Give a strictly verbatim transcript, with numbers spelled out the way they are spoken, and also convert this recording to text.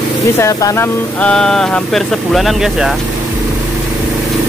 Ini saya tanam eh, hampir sebulanan guys ya.